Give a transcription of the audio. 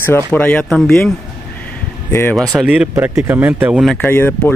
Se va por allá también. Va a salir prácticamente a una calle de polvo.